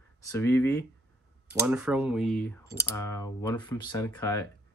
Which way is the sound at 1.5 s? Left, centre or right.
Centre.